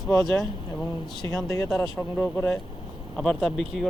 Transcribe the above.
পাওয়া যায় এবং সেখান থেকে তারা সংগ্রহ করে আবার তা বিক্রি করে।